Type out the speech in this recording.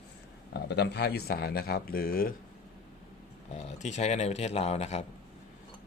ประจำภาคอีสานนะครับ หรือ ที่ใช้กันในประเทศลาวนะครับ